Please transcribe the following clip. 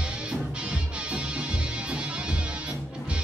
(no speech)